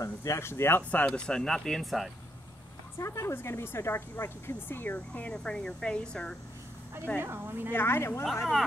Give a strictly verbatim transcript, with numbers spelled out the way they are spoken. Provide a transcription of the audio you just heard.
It's actually the outside of the sun, not the inside. See, I thought it was gonna be so dark, you like you couldn't see your hand in front of your face, or. but, I didn't know. I mean, I Yeah, I didn't. Well, I didn't.